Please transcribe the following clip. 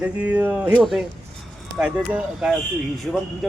त्याची हे होते कायद्याच्या काय हिशोबाने तुमच्या.